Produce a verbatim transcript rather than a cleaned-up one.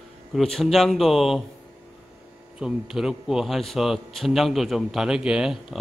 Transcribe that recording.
그리고 천장도 좀 더럽고 해서 천장도 좀 다르게.